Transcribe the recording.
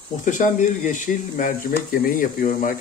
Muhteşem bir yeşil mercimek yemeği yapıyorum.